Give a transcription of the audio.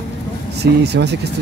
Sí, se me hace que esto